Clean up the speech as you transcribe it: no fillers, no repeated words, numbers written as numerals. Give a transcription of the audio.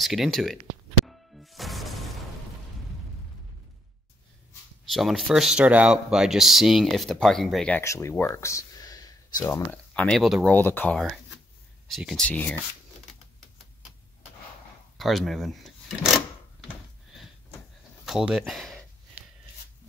Let's get into it. So I'm going to first start out by just seeing if the parking brake actually works. So I'm able to roll the car, as you can see here. Car's moving. Pulled it.